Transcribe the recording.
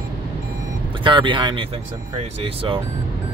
The car behind me thinks I'm crazy, so.